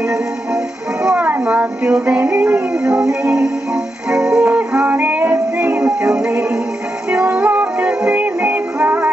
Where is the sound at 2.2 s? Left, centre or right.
Right.